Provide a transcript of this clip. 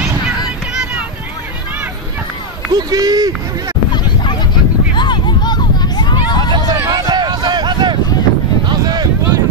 Kuki!